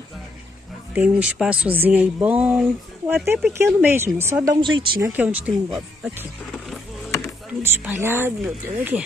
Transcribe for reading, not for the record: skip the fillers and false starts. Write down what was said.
Tem um espaçozinho aí bom, ou até pequeno mesmo, só dá um jeitinho. Aqui onde tem um love, aqui. Tudo espalhado, meu Deus, aqui.